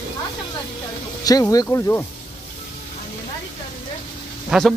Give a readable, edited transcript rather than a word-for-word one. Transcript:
5마리짜리. 제일 위에 걸 줘. 아, 4마리짜리를? 다섯.